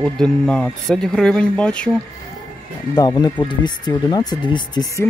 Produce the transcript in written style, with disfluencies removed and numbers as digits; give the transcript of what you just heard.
211 гривень бачу. Да, вони по 211, 207.